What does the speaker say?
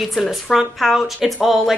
In this front pouch. It's all like